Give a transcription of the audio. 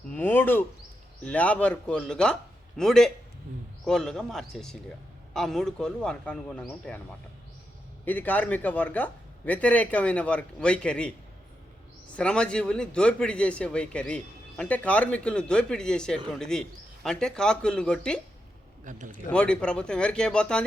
3 labour కోళ్ళుగా, 3 కోళ్ళుగా మార్చేసింది. ఆ 3 కోళ్ళు వానికి అనుగుణంగా ఉంటాయి అన్నమాట. ఇది కార్మిక వర్గ వ్యతిరేకమైన వైఖరి, శ్రమజీవుల్ని దోపిడీ చేసే వైఖరి. అంటే కార్మికులను దోపిడీ చేసేటువంటిది. అంటే కాకులను కొట్టి మోడీ ప్రభుత్వం ఎవరికి అయిపోతుంది?